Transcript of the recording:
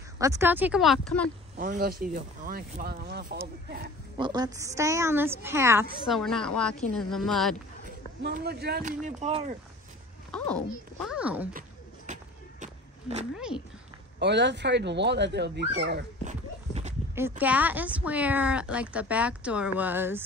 Let's go take a walk. Come on. I want to go see the. I want to follow the path. Well, let's stay on this path so we're not walking in the mud. Mom, look, you're at the new park. Oh, wow. All right. Or that's probably the wall that there was before. That is where, like, the back door was.